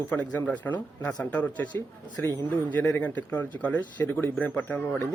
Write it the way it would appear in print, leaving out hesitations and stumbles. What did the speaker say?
Group 1 exam రాసినాను. నా centre వచ్చేసి Shri Hindu engineering and technology college, Sheriguda, ఇబ్రహీంపట్నంలో పడింది.